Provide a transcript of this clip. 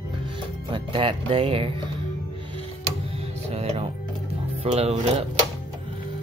Put that there so they don't float up.